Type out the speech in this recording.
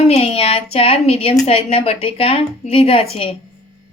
મેં અહીંયા 4 મીડિયમ સાઇઝના બટેકા લીધા છે.